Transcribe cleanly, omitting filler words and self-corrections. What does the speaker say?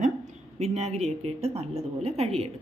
വിനാഗിരിയൊക്കെ ഇട്ട് നല്ലതുപോലെ കഴുകിയെടുക്കാം.